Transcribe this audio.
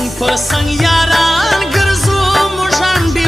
پر څنګ یاران ګرځو.